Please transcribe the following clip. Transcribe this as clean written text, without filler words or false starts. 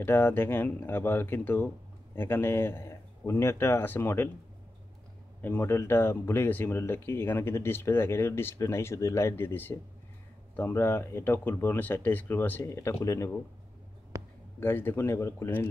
এটা দেখেন, আবার কিন্তু এখানে অন্য একটা আছে মডেল, এই মডেলটা ভুলে গেছি মডেলটা কি। এখানে কিন্তু ডিসপ্লে থাকে, এটা ডিসপ্লে নাই, শুধু লাইট দিয়ে দিছে। তো আমরা এটাও খুলবো, অনেক সাইডটা স্ক্রু আছে, এটা খুলে নেব। গাইজ দেখুন, এবার খুলে নিলাম।